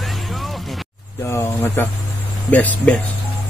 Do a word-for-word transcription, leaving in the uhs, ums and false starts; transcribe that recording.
Dah kata best best.